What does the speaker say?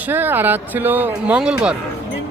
আর আজ ছিল মঙ্গলবার।